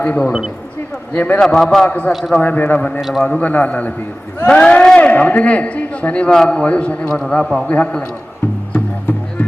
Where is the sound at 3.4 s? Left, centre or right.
Left.